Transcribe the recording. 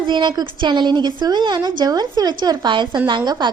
Zeena cooks channel. இன்னைக்கு சுவையான ஜவ்வரிசி வச்சு ஒரு பாயசம் தாங்க.